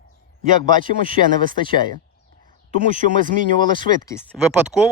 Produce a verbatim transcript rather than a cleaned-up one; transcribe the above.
Як бачимо, ще не вистачає. Тому що ми змінювали швидкість. Випадково.